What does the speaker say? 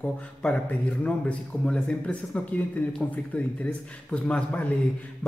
Para pedir nombres, y como las empresas no quieren tener conflicto de interés, pues más vale.